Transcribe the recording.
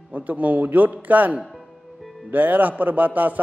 Untuk mewujudkan daerah perbatasan.